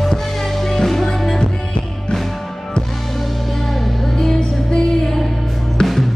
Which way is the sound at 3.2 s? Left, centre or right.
Centre.